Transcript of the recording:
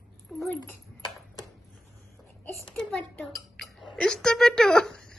Good. ഇഷ്ടപ്പെട്ടു. ഇഷ്ടപ്പെട്ടു.